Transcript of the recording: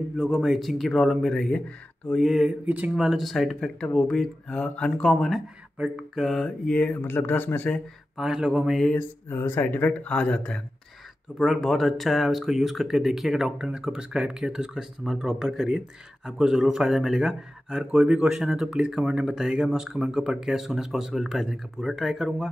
लोगों में इचिंग की प्रॉब्लम भी रही है। तो ये इचिंग वाला जो साइड इफ़ेक्ट है वो भी अनकॉमन है, बट ये मतलब 10 में से 5 लोगों में ये साइड इफ़ेक्ट आ जाता है। तो प्रोडक्ट बहुत अच्छा है, आप इसको यूज़ करके देखिए। अगर डॉक्टर ने इसको प्रिस्क्राइब किया तो इसका इस्तेमाल प्रॉपर करिए, आपको ज़रूर फ़ायदा मिलेगा। अगर कोई भी क्वेश्चन है तो प्लीज़ कमेंट में बताइएगा, मैं उस कमेंट को पढ़ के as soon as possible reply देने का पूरा ट्राई करूँगा।